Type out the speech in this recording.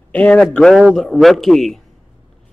And a gold rookie.